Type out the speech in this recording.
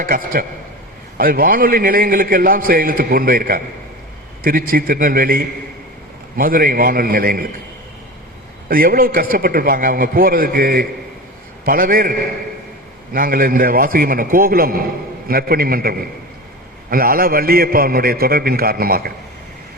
கஷ்டம். அது வானொலி நிலையங்களுக்கு எல்லாம் இழுத்து கொண்டு போயிருக்காங்க. திருச்சி, திருநெல்வேலி, மதுரை வானொலி நிலையங்களுக்கு. அது எவ்வளவு கஷ்டப்பட்டிருப்பாங்க அவங்க போறதுக்கு. பல பேர் நாங்கள் இந்த வாசுகி மன்றம், கோகுலம் நற்பணி மன்றம், அந்த அல வள்ளியப்பாவுடைய தொடர்பின் காரணமாக.